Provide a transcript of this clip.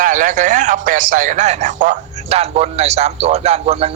ได้แล้วก็เอา8ใส่ก็ได้นะเพราะด้านบนใน3ตัวด้านบนมัน